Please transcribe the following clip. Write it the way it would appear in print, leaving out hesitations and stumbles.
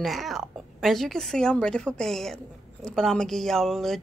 Now, as you can see, I'm ready for bed, but I'm going to give y'all a little